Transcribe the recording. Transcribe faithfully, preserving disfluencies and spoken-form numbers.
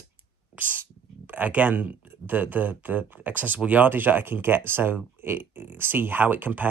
Again, the, the, the accessible yardage that I can get, so it, see how it compares.